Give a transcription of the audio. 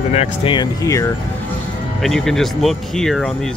The next hand here, and you can just look here on these.